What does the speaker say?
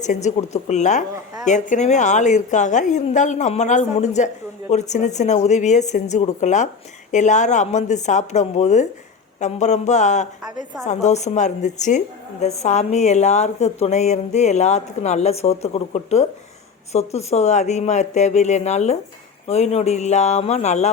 செஞ்சு கொடுத்துக்குள்ள. ஏற்கனவே ஆள் இருக்காங்க, இருந்தாலும் நம்மளால் முடிஞ்ச ஒரு சின்ன சின்ன உதவியை செஞ்சு கொடுக்கலாம். எல்லாரும் அமர்ந்து சாப்பிடும்போது ரொம்ப ரொம்ப சந்தோஷமாக இருந்துச்சு. இந்த சாமி எல்லாருக்கும் துணை இருந்து எல்லாத்துக்கும் நல்ல சோத்து கொடுக்கட்டும். சொத்து சுகம் அதிகமாக தேவையில்லைனாலும் நோய் நொடி இல்லாமல் நல்லா.